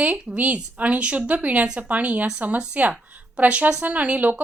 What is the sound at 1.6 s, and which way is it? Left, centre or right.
Speech, centre.